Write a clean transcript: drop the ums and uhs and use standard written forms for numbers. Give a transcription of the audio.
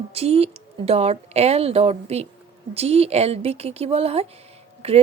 G.L.B। GLB কে কি বলা হয়?